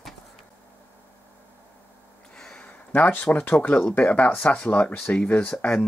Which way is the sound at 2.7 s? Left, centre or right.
Left.